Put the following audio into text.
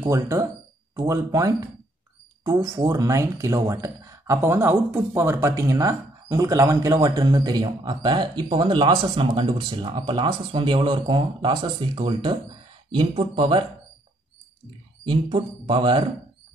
Equal to 12.249 kilowatt. அப்போ வந்து output power பார்த்தீங்கன்னா உங்களுக்கு 11 கிலோவாட்டுன்னு தெரியும். அப்போ இப்போ வந்து லாசஸ் நம்ம கண்டுபிடிச்சிடலாம். அப்போ லாசஸ் வந்து எவ்வளோ இருக்கும்? Losses equal to input power.